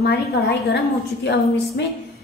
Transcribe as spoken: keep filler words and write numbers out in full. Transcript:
हमारी कढ़ाई गर्म हो चुकी है। अब हम इसमें।